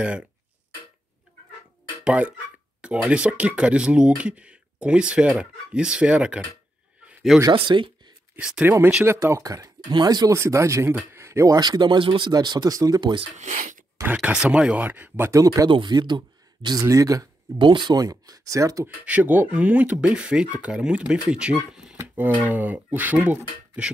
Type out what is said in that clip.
Olha isso aqui, cara. Slug com esfera. Esfera, cara. Eu já sei. Extremamente letal, cara. Mais velocidade ainda. Eu acho que dá mais velocidade, só testando depois. Pra caça maior. Bateu no pé do ouvido, desliga. Bom sonho, certo? Chegou muito bem feito, cara. Muito bem feitinho. O chumbo. Deixa eu